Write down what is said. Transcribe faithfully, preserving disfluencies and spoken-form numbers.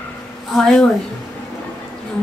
Hooyo.